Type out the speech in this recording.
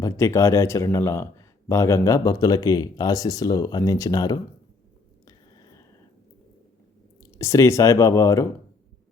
భక్తి కార్యాచరణల భాగంగా భక్తులకి ఆశీస్సులు అందించినారు. శ్రీ సాయిబాబా వారు.